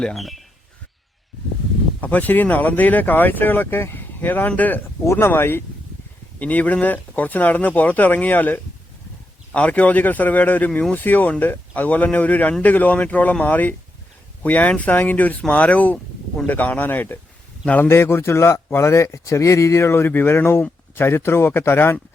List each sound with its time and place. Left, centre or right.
0.0 s speech: centre
2.0 s speech: left